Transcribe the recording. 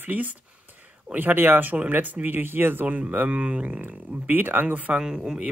Fließt. Und ich hatte ja schon im letzten Video hier so ein Beet angefangen, um eben